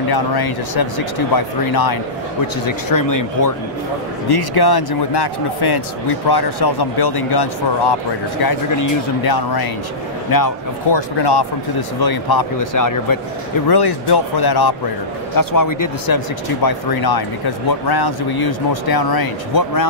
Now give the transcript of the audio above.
Downrange at 7.62 by 39, which is extremely important. These guns, and with Maximum Defense, we pride ourselves on building guns for our operators. Guys are going to use them downrange. Now, of course, we're going to offer them to the civilian populace out here, but it really is built for that operator. That's why we did the 7.62 by 39, because what rounds do we use most downrange? What rounds